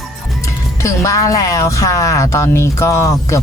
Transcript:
ถึงบ้านแล้วค่ะ ตอนนี้ก็เกือบ